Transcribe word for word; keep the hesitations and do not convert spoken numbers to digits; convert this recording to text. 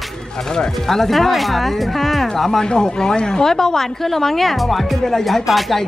อันเท่าไหร่ อันละสิบห้าบาทเองสามอันก็หกร้อยไง โอ้ยเบาหวานขึ้นแล้วมั้งเนี่ย เบาหวานขึ้นไปเลยอย่าให้ปลาใจ